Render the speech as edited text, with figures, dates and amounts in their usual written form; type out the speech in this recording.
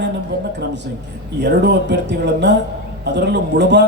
ನಂಬರ್ನ ಕ್ರಮ ಸಂಖ್ಯೆ. ಈ ಎರಡು ಅಭ್ಯರ್ಥಿಗಳನ್ನು, ಅದರಲ್ಲೂ ಮುಳಬಾಗಿಲು.